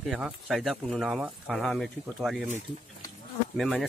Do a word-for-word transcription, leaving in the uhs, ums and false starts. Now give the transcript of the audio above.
के यहाँ सैदापुर नुनावा, थाना अमेठी, कोतवाली अमेठी में मैंने।